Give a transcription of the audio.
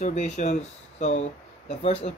Observations. So the first